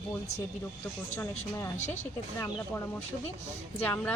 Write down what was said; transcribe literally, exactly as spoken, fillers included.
বলছে, বিরক্ত করছে, অনেক সময় আসে, সেক্ষেত্রে আমরা পরামর্শ দিই যে আমরা।